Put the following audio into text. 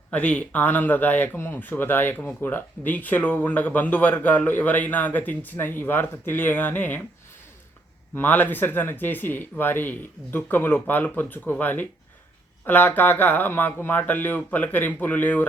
అది ఆనందదాయకము, శుభదాయకము కూడా. దీక్షలో ఉండగా బంధువర్గాల్లో ఎవరైనా గతించిన ఈ వార్త తెలియగానే మాల విసర్జన చేసి వారి దుఃఖములో పాలు పంచుకోవాలి. అలా కాక మాకు మాటలు లేవు, పలకరింపులు లేవు.